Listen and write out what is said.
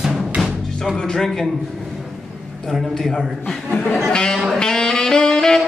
Just don't go drinking on an empty heart.